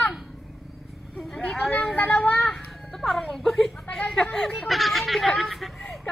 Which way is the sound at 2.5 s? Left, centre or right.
Centre.